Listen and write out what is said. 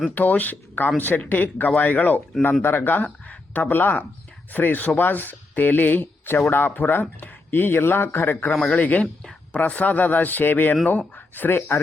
ಸಂತೋಷ್ ಕಾಮಶೆಟ್ಟಿ ಗವಾಯಿಗಳು ನಂದರ್ಗ, ತಬಲಾ ಶ್ರೀ ಸುಭಾಷ್ ತೇಲಿ ಚೌಡಾಪುರ. ಈ ಎಲ್ಲ ಕಾರ್ಯಕ್ರಮಗಳಿಗೆ ಪ್ರಸಾದದ ಸೇವೆಯನ್ನು ಶ್ರೀ.